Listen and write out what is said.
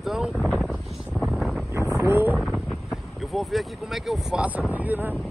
Então, eu vou ver aqui como é que eu faço aqui, né?